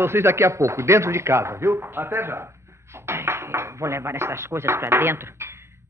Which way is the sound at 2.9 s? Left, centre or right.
Right.